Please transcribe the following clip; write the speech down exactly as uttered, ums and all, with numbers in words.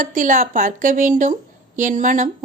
பார்க்க வேண்டும்? என் மனம்.